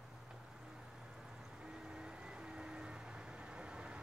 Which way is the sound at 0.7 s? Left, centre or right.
Centre.